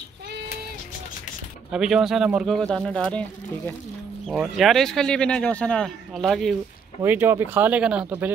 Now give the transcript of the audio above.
अभी जो है ना मुर्गों को दाना डाल रहे हैं, ठीक है। और यार इसके लिए भी ना जो है ना अलग ही वही जो अभी खा लेगा ना तो फिर।